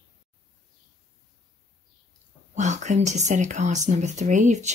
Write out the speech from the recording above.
Welcome to set of cards number 3. You've